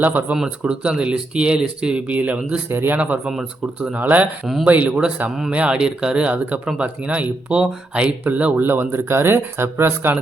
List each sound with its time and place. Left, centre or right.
0.0 s speech: right
0.6 s speech: centre
2.6 s speech: right
3.2 s speech: centre
3.9 s speech: right
5.3 s speech: centre; by 10.2 s right